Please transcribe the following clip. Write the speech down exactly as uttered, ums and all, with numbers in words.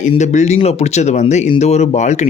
இந்த பில்டிங்கில் பிடிச்சது வந்து இந்த ஒரு பால்கனி.